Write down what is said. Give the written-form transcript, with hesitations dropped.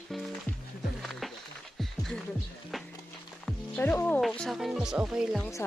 Pero oo, sa akin mas okay lang sa